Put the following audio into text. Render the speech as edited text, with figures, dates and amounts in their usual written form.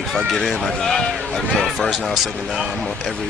If I get in, I can play first down, second down. I'm on every.